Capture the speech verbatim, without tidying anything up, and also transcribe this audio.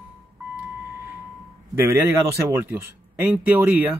Debería llegar a doce voltios. En teoría,